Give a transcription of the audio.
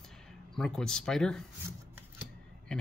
Mirkwood Spider. And